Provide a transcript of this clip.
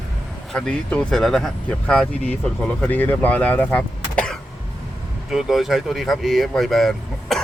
คันนี้จูนเสร็จแล้วนะฮะเก็บค่าที่ดีส่วนของรถคันนี้ให้เรียบร้อยแล้วนะครับ จูนโดยใช้ตัวนี้ครับ AF Wideband.